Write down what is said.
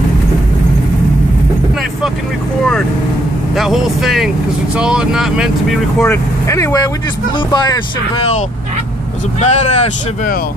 I fucking record that whole thing because it's all not meant to be recorded. Anyway, we just blew by a Chevelle. It was a badass Chevelle.